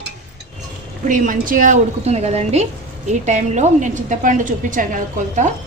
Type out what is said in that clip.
ఇప్పుడు ఇది మంచిగా ఉడుకుతుంది కదండి. ఈ టైంలో నేను చింతపండు చూపించాను కదా కొలత.